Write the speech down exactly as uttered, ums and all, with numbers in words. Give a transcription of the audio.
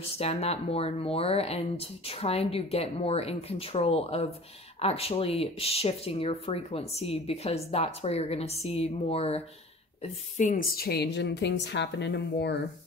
Understand that more and more and trying to get more in control of actually shifting your frequency, because that's where you're gonna see more things change and things happen in a more